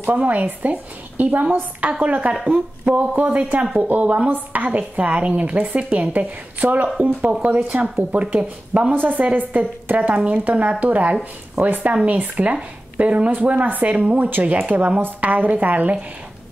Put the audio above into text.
Como este, y vamos a colocar un poco de champú, o vamos a dejar en el recipiente solo un poco de champú, porque vamos a hacer este tratamiento natural o esta mezcla, pero no es bueno hacer mucho, ya que vamos a agregarle